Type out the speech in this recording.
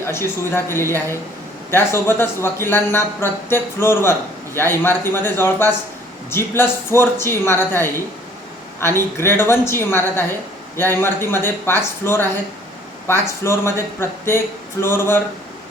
अशी सुविधा केलेली आहे. त्यासोबतच वकिलांना प्रत्येक फ्लोअरवर, या इमारतीमध्ये जवळपास G+4ची इमारत आहे ही आणि ग्रेड 1ची इमारत आहे. या इमारतीमध्ये पाच फ्लोअर आहेत. पाच फ्लोअरमध्ये प्रत्येक फ्लोअरवर.